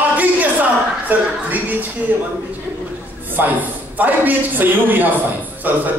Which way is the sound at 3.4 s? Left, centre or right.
Right.